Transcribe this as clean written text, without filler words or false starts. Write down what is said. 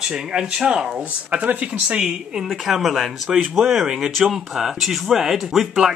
And Charles, I don't know if you can see in the camera lens, but he's wearing a jumper which is red with black